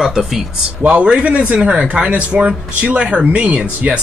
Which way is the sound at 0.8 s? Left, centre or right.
Right.